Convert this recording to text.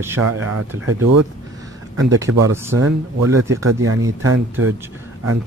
شائعة الحدوث عند كبار السن، والتي قد يعني تنتج عن.